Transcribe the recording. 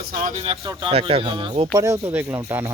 সারাদিন একটাও টান একটা হয়নি দাদা। ওপারেও তো দেখলাম টান।